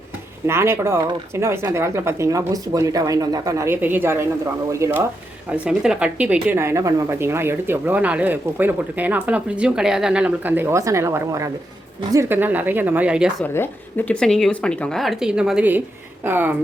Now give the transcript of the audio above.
நானே கூட சின்ன வயசில் அந்த காலத்தில் பார்த்தீங்கன்னா பூஸ்ட் போன்விட்டா வாங்கிட்டு வந்தாக்கா நிறைய பெரிய ஜார் வாங்கிட்டு வந்துருவாங்க 1 கிலோ. அது சமயத்தில் கட்டி போயிட்டு நான் என்ன பண்ணுவேன் பார்த்தீங்களா, எடுத்து எவ்வளோ நாள் குப்பையில் போட்டிருக்கேன். ஏன்னா அப்போல்லாம் ஃப்ரிட்ஜும் கிடையாது. அதனால் நம்மளுக்கு அந்த யோசனை எல்லாம் வரவும் வராது. ஃப்ரிட்ஜ் இருக்கிறதுனால நிறைய அந்த மாதிரி ஐடியாஸ் வருது. இந்த டிப்ஸை நீங்கள் யூஸ் பண்ணிக்கோங்க. அடுத்து இந்த மாதிரி.